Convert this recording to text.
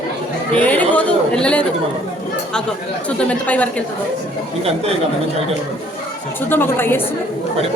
AD పోదు, వెళ్ళలేదు. అగో చూద్దాం ఎంత పై వరకు వెళ్తుందో. ఇంకా అంతే, ఇంకా మంచి ఐడియా. చూద్దాం, ఒక ట్రై చేస్తున్నా.